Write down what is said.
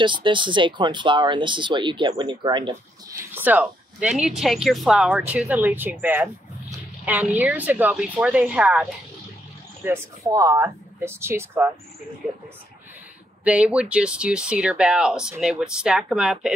This is acorn flour, and this is what you get when you grind them. So then you take your flour to the leaching bed, and years ago, before they had this cloth, this cheesecloth, you can get this, they would just use cedar boughs, and they would stack them up.